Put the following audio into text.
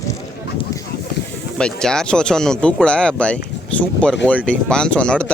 ભાઈ, 406નું ટુકડા હે ભાઈ, સુપર ક્વોલિટી, 548.